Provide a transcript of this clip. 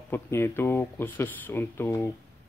Outputnya itu khusus untuk